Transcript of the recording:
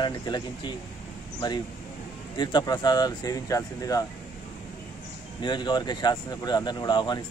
తిలకించి మరి తీర్థ ప్రసాదాలు సేవించాల్సిందిగా నియోజకవర్గ శాసనసభ్యుడు అందరినీ కూడా ఆహ్వానిస్తారు.